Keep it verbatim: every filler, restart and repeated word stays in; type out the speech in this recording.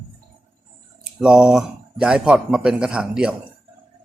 รอย้าย pot มาเป็นกระถางเดี่ยว